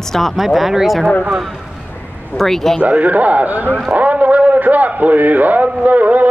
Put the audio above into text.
Stop. My batteries are breaking. That is your class. On the rail and trot, please. On the rail.